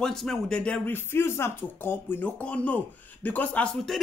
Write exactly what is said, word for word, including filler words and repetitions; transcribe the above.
Appointment with dem, dem refuse am to come. We no come know, because as we take.